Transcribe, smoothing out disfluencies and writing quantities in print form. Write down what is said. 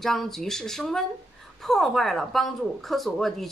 张局势升温，破坏了帮助科索沃地。